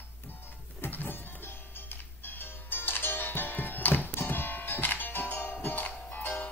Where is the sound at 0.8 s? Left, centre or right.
Left.